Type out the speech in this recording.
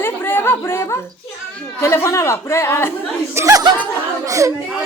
Elif buraya bak, buraya bak. Telefona bak, buraya.